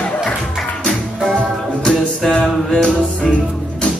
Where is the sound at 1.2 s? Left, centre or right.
Centre.